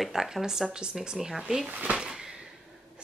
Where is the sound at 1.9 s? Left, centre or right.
Centre.